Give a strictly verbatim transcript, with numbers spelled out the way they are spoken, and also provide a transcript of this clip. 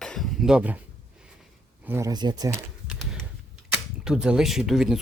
Добре. Зараз я це тут залишу, йду віднесу.